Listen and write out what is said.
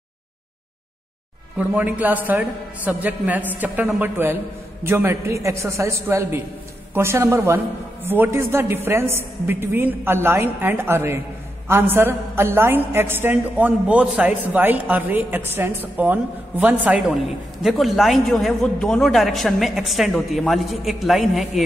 Good morning class third, subject maths, chapter number 12, geometry, exercise 12B। Question number 1, what is the difference between a line and a ray? Answer, a line extend on both sides while a ray extends on one side only. देखो line जो है वो दोनों direction में extend होती है। मान लीजिए एक लाइन है।